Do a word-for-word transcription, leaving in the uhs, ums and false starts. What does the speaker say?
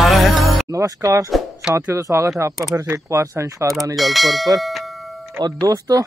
नमस्कार साथियों, तो स्वागत है आपका फिर से एक बार संस्कारधानी जबलपुर पर। और दोस्तों।